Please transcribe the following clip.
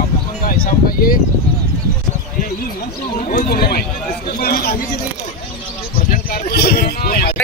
ऐसा होगा ये।